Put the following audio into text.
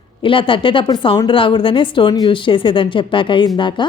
ఇలా తట్టేటప్పుడు sound రాకూడదనే stone use చేసేదని చెప్పాక ఇందాక.